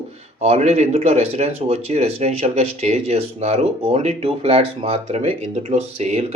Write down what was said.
Already ఇందులో residence వచ్చి రెసిడెన్షియల్గా stay చేస్తున్నారు. ఓన్లీ 2 ఫ్లాట్స్ మాత్రమే ఇందులో సేల్.